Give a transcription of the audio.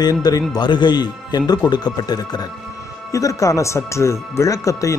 வேந்தரின் வருகை என்று கொடுக்கப்பட்டிருக்கிறது. இதற்கான சற்று விளக்கத்தை.